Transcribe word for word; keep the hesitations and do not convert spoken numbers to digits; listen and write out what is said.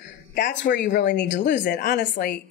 That's where you really need to lose it, honestly.